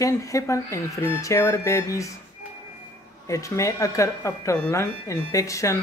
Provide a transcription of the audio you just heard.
Can happen in premature babies. It may occur after lung infection.